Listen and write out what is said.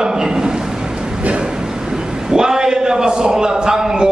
Gi waaye dafa soxla tàngoor.